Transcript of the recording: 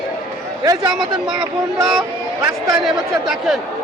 এই যে আমাদের মা বোনরা রাস্তায় নেমেছে, দেখেন।